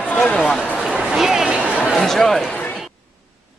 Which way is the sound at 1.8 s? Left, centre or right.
Centre.